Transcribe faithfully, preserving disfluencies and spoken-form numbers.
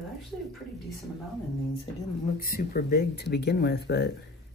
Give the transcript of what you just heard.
Actually a pretty decent amount in these. They didn't look super big to begin with, but.